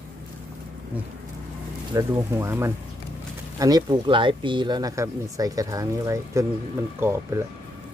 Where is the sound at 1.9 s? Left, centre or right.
Centre.